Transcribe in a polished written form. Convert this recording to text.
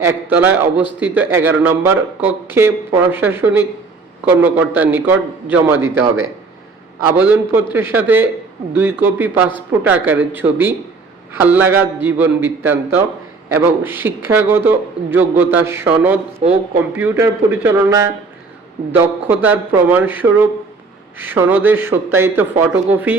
একতলায় অবস্থিত 11 নম্বর কক্ষে প্রশাসনিক কর্মকর্তার নিকট জমা দিতে হবে। আবেদনপত্রের সাথে 2 কপি পাসপোর্ট আকারের ছবি, হালনাগাদ জীবন বৃত্তান্ত এবং শিক্ষাগত যোগ্যতার সনদ ও কম্পিউটার পরিচালনা দক্ষতার প্রমাণস্বরূপ সনদের সত্যায়িত ফটোকপি।